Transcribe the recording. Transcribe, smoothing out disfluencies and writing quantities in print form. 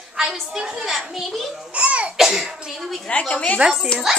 I was thinking that maybe we could blow Bless you.